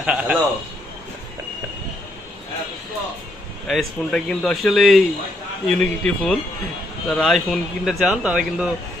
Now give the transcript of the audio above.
Hello. এই ফোনটা কিন্তু আসলেই ইউনিক একটি ফোন। যারা আইফোন কিনতে চান তারা কিন্তু।